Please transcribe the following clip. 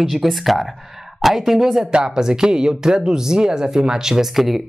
Indico esse cara. Aí tem duas etapas aqui, e eu traduzi as afirmativas que ele